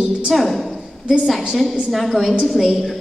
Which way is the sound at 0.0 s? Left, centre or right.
Centre.